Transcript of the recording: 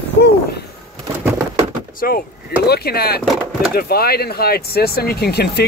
Whew. So you're looking at the divide and hide system. You can configure.